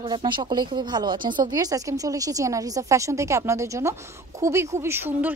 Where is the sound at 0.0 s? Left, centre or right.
Centre.